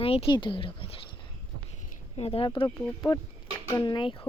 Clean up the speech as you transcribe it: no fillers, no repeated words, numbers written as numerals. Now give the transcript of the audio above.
અહીંથી ધોડો કરી. આ તો આપણો પોપટ કરી નાખ્યો.